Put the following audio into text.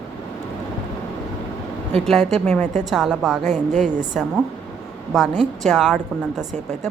ఇట్లయితే మేమైతే చాలా బాగా ఎంజాయ్ చేసాము. బాగానే ఆడుకున్నంతసేపు అయితే.